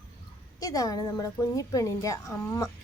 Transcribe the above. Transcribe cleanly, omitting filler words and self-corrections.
ഇതാണ് നമ്മുടെ കുഞ്ഞിപ്പെണ്ണിന്റെ അമ്മ.